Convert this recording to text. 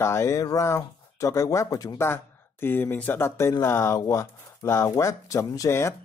Cái route cho cái web của chúng ta thì mình sẽ đặt tên là web.js.